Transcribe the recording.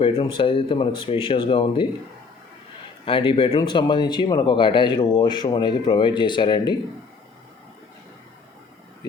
Bedroom size అయితే మనకు స్పేషియస్గా ఉంది. అండ్ ఈ బెడ్రూమ్కి సంబంధించి మనకు ఒక అటాచ్డ్ వాష్రూమ్ అనేది ప్రొవైడ్ చేశారండి.